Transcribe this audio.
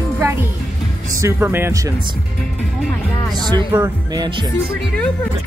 Ready. Super mansions. Oh my God. Super mansions. Super duper.